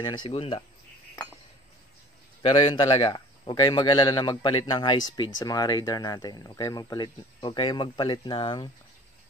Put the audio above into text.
Niya na segunda. Pero yun talaga, huwag kayong mag-alala na magpalit ng high speed sa mga radar natin. Huwag kayong magpalit ng